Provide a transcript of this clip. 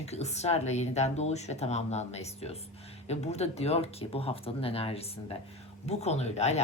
Çünkü ısrarla yeniden doğuş ve tamamlanma istiyorsun. Ve burada diyor ki bu haftanın enerjisinde bu konuyla alakalı.